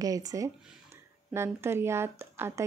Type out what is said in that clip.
घ्यायचं आहे. नंतर यात आता.